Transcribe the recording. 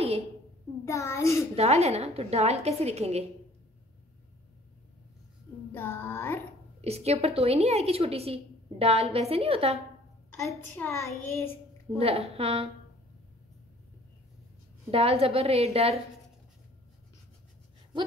ये? दाल। दाल है ना, तो डाल कैसे लिखेंगे? दार। इसके ऊपर तो ही नहीं आएगी छोटी सी डाल, वैसे नहीं होता। अच्छा ये हाँ, डाल जबर रे डर। वो।